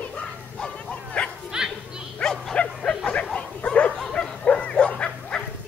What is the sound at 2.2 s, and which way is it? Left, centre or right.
Bow-wow, centre.